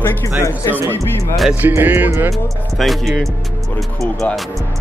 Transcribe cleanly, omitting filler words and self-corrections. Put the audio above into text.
Thank you, guys. Thank you so much. SBB, man. SBB. Cheers, man. Thank you. What a cool guy, bro.